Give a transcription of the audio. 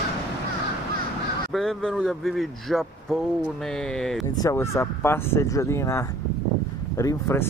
Benvenuti a Vivi Giappone. Iniziamo questa passeggiatina rinfrescante.